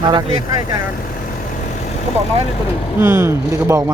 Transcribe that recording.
น่ารักดี เรียกค่าใช้จ่ายก่อน กระบอกน้อยนี่ตัวหนึ่ง นี่ก็บอกมา